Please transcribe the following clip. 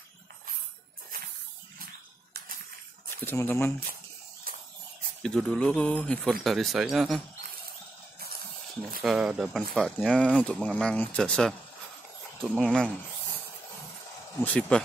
Oke teman-teman, itu dulu info dari saya. Semoga ada manfaatnya untuk mengenang jasa, untuk mengenang musibah.